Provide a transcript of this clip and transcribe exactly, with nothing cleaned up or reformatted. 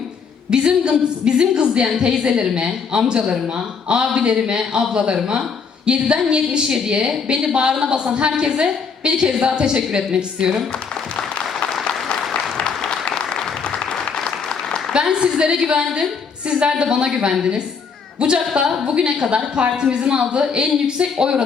Bizim, bizim kız diyen teyzelerime, amcalarıma, abilerime, ablalarıma, yediden yetmiş yediye beni bağrına basan herkese bir kez daha teşekkür etmek istiyorum. Ben sizlere güvendim, sizler de bana güvendiniz. Bucak'ta bugüne kadar partimizin aldığı en yüksek oy oranı.